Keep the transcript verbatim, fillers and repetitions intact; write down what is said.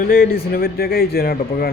ലേഡീസിനെ പറ്റിയ കഴിച്ചേനാട്ടോ. ഇപ്പോൾ.